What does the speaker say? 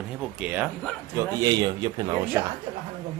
해볼게요. 이거는 예, 옆에 나오셔. 앉아가 하는 거.